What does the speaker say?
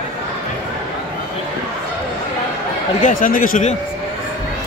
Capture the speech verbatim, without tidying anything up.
Hadi gel sen de geç oraya.